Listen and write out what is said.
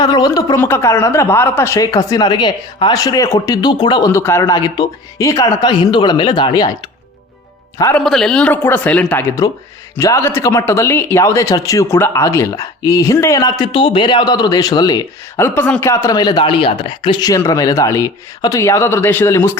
ಅದರ ಒಂದು ಪ್ರಮುಖ ಕಾರಣ ಅಂದರೆ ಭಾರತ ಶೇಖ್ ಹಸೀನಾರಿಗೆ ಆಶ್ರಯ ಕೊಟ್ಟಿದ್ದೂ ಕೂಡ ಒಂದು ಕಾರಣ ಆಗಿತ್ತು. ಈ ಕಾರಣಕ್ಕಾಗಿ ಹಿಂದೂಗಳ ಮೇಲೆ ದಾಳಿ ಆಯಿತು. ಆರಂಭದಲ್ಲಿ ಎಲ್ಲರೂ ಕೂಡ ಸೈಲೆಂಟ್ ಆಗಿದ್ರು. ಜಾಗತಿಕ ಮಟ್ಟದಲ್ಲಿ ಯಾವುದೇ ಚರ್ಚೆಯೂ ಕೂಡ ಆಗಲಿಲ್ಲ. ಈ ಹಿಂದೆ ಏನಾಗ್ತಿತ್ತು, ಬೇರೆ ಯಾವುದಾದ್ರೂ ದೇಶದಲ್ಲಿ ಅಲ್ಪಸಂಖ್ಯಾತರ ಮೇಲೆ ದಾಳಿ ಆದರೆ, ಕ್ರಿಶ್ಚಿಯನ್ರ ಮೇಲೆ ದಾಳಿ ಅಥವಾ ಯಾವುದಾದ್ರೂ ದೇಶದಲ್ಲಿ ಮುಸ್ಲಿಂ